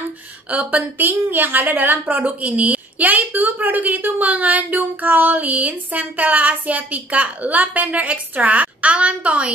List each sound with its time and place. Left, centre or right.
0.5 s a woman's voice: right